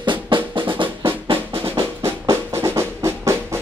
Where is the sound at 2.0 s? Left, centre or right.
Right.